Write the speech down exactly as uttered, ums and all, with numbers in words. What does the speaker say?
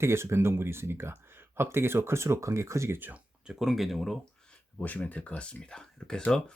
계수 변동분이 있으니까 확대 계수가 클수록 간격이 커지겠죠. 그런 개념으로 보시면 될 것 같습니다. 이렇게 해서.